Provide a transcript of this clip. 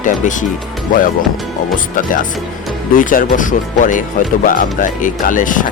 বেশি ভয়াবহ অবস্থাতে আছে। 2-4 বছর পরে হয়তোবা আমরা এই কালের।